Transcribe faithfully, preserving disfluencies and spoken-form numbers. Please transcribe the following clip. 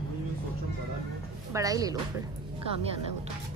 बड़ा ही ले लो फिर, काम ही आना है वो तो।